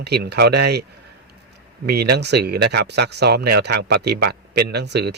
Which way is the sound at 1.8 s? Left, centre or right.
Right.